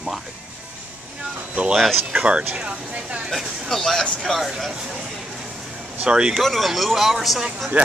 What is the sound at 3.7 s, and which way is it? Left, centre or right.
Speech, centre.